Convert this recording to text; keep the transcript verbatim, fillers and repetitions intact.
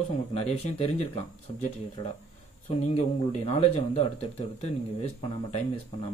உங்களுக்கு நிறைய விஷயம் தெரிஞ்சிருக்கலாம் சப்ஜெக்ட் ரிலேட்டடாக. ஸோ நீங்கள் உங்களுடைய நாலேஜை வந்து அடுத்தடுத்து அடுத்து நீங்கள் வேஸ்ட் பண்ணாமல், டைம் வேஸ்ட் பண்ணாமல்.